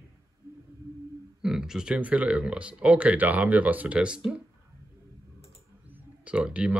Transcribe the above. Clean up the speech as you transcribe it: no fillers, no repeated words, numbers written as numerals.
Systemfehler, irgendwas. Okay, da haben wir was zu testen. So, die